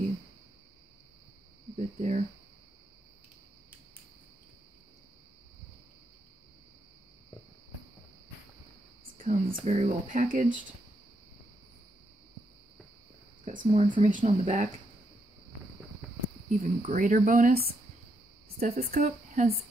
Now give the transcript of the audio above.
A bit there. This comes very well packaged. It's got some more information on the back. Even greater bonus, stethoscope has